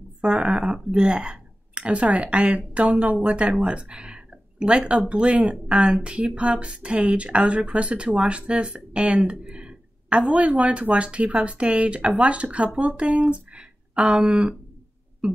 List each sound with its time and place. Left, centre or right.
0.2 s speech: centre